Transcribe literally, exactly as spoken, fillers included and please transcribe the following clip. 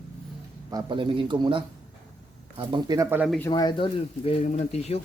Papalamigin ko muna. Habang pinapalamig sa mga idol, gawin mo ng tissue.